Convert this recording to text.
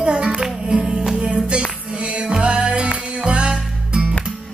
That way. And they say, why?